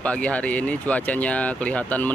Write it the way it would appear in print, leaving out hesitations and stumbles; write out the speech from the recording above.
Pagi hari ini cuacanya kelihatan.